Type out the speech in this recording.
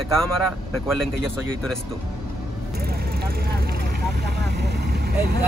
Cámara, recuerden que yo soy yo y tú eres tú.